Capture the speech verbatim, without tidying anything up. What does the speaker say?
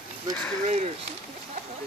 Mexican Raiders.